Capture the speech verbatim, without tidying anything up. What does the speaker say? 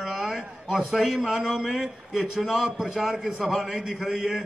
रहा है और सही मायनों में ये चुनाव प्रचार की सभा नहीं दिख रही है।